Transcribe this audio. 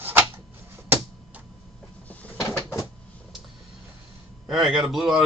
All right, got a blue auto.